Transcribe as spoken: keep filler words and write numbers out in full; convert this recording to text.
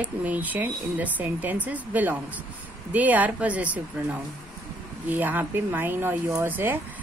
Mentioned in the sentences belongs. They are possessive pronoun. ये यहाँ पे माइन और योर्स है।